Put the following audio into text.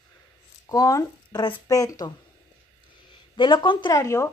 Con respeto. De lo contrario,